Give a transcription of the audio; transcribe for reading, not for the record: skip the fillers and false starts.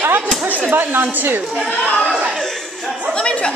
I have to push the button on 2. Let me try.